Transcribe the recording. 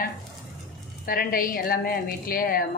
பிரண்டை எல்லாமே வீட்டிலேயே.